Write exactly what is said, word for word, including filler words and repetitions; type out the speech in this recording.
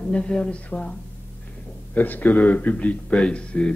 neuf heures le soir. Est-ce que le public paye ses